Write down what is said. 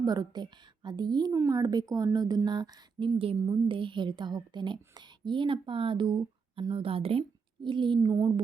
ಬರುತ್ತೆ. ಅದೇನು ಮಾಡಬೇಕು ಅನ್ನೋದನ್ನು ನಿಮಗೆ ಮುಂದೆ ಹೇಳ್ತಾ ಹೋಗ್ತೇನೆ. ಏನಪ್ಪ ಅದು ಅನ್ನೋದಾದರೆ ಇಲ್ಲಿ ನೋಡ್ಬೋದು.